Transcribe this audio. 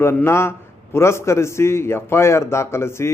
ದೂರನ್ನ ಪುರಸ್ಕರಿಸಿ ಎಫ್ಐಆರ್ ದಾಖಲಿಸಿ.